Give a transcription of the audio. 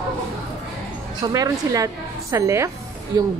So, meron sila sa left, yung